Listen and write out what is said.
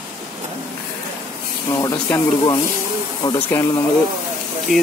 Auto scan കൊടുക്കുവാണ്. Auto സ്കാനിൽ നമ്മൾ ഈ